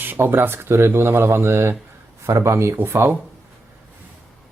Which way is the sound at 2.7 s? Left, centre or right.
Right.